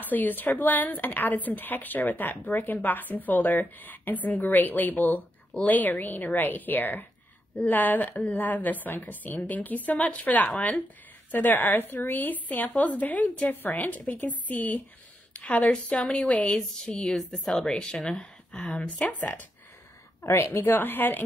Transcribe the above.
Also used her blends and added some texture with that brick embossing folder and some great label layering right here. Love, love this one, Christine. Thank you so much for that one. So there are three samples, very different, but you can see how there's so many ways to use the Sale-A-Bration stamp set. All right, let me go ahead and